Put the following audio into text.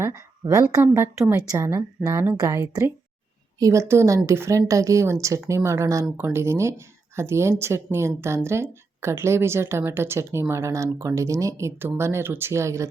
Welcome back to my channel. ನಾನು ಗಾಯತ್ರಿ. ಇವತ್ತು ನಾನು ಡಿಫ್ರೆಂಟಾಗಿ ಒಂದು ಚಟ್ನಿ ಮಾಡೋಣ ಅಂದ್ಕೊಂಡಿದ್ದೀನಿ. ಅದೇನು ಚಟ್ನಿ ಅಂತ ಅಂದರೆ, ಕಡಲೆ ಬೀಜ ಟೊಮೆಟೊ ಚಟ್ನಿ ಮಾಡೋಣ ಅಂದ್ಕೊಂಡಿದ್ದೀನಿ. ಇದು ತುಂಬಾ ರುಚಿಯಾಗಿರುತ್ತೆ.